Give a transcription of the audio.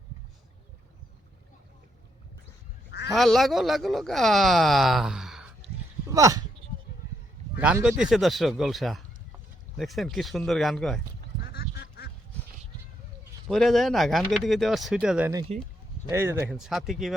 হ্যাঁ, লাগো লাগো লাগো। বাহ, গান করতেছে দর্শক গলসা, দেখছেন কি সুন্দর গান কয়। পড়ে যায় না গান করতে করতে আবার ছুটে যায় নাকি। এই যে দেখেন ছাতি কি।